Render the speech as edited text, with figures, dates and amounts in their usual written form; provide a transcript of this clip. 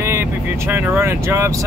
If you're trying to run a job site.